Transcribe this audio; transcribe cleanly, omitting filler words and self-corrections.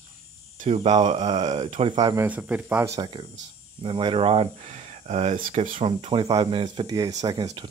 to about 25 minutes and 55 seconds. And then later on, it skips from 25 minutes 58 seconds to